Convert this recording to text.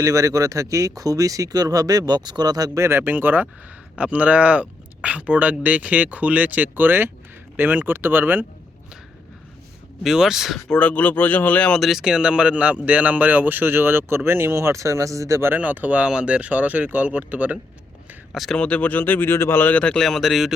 Delivery করে থাকি। খুবই সিকিউরভাবে বক্স করা থাকবে, র্যাপিং করা। আপনারা প্রোডাক্ট দেখে খুলে চেক করে পেমেন্ট করতে পারবেন। ভিউয়ার্স, প্রোডাক্টগুলো প্রয়োজন হলে আমাদের স্ক্রিনের নাম্বারে দেওয়া নাম্বারে অবশ্যই যোগাযোগ করবেন। ইমো হোয়াটসঅ্যাপে মেসেজ দিতে পারেন অথবা আমাদের সরাসরি কল করতে পারেন। আজকের মতো পর্যন্তই। ভিডিওটি ভালো লেগে থাকলে আমাদের ইউটিউব।